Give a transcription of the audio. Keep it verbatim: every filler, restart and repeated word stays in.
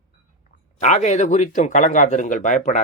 ஆக எது குறித்தும் கலங்காதிருங்கள், பயப்படாத.